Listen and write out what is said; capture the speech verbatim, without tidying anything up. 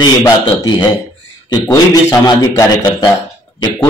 ये बात आती है कि कोई भी सामाजिक कार्यकर्ता या कोई।